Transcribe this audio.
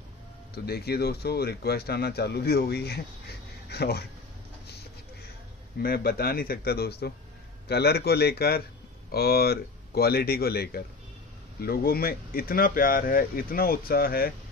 तो देखिए दोस्तों, रिक्वेस्ट आना चालू भी हो गई है और मैं बता नहीं सकता दोस्तों, कलर को लेकर और क्वालिटी को लेकर लोगों में इतना प्यार है, इतना उत्साह है।